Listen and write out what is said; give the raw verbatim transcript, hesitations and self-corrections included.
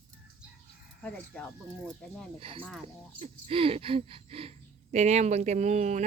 เขาจะเจาะเบิ่งหมู่แต่แน่นี่ก็มาแล้ว ได้แนมเบิ่งแต่หมู่